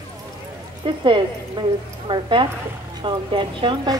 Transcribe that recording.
This is Moose Smurfette, owned and shown by